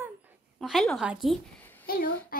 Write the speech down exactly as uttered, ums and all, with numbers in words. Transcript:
Oh, hello, Huggy. Hello.